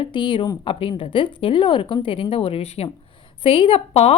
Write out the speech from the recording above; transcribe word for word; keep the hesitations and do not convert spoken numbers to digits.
தீரும் அப்படின்றது எல்லோருக்கும் தெரிந்த ஒரு விஷயம். செய்த பா.